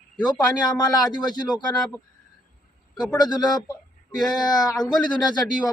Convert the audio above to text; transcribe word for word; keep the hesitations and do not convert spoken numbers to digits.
ह्यो पाणी आम्हाला आदिवासी लोकांना कपडे धुलं, पे आंघोळी धुण्यासाठी.